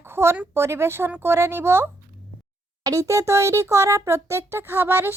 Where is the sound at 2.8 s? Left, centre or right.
Right.